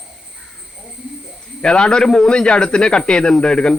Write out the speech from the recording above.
ഏതാണ്ട് ഒരു 3 inch അടുത്തിന് cut ചെയ്തിട്ടുണ്ട് എടുക്കുന്നുണ്ട്.